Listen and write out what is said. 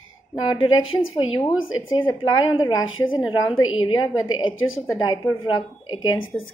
Now directions for use, it says apply on the rashes and around the area where the edges of the diaper rub against the